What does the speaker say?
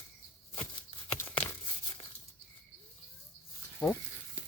Huh?